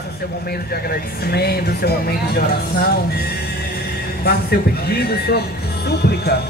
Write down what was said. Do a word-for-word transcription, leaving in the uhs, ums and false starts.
Seu momento de agradecimento, seu momento de oração. Faça seu pedido, sua súplica.